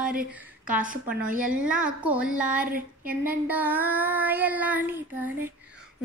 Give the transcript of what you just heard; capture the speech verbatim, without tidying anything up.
காசு பணம் எல்லாம் கோளாறு, என்னண்டா எல்லாம் நீ தானே.